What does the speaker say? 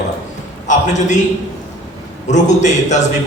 আপনি যদি রুকুতে তাসবিহ।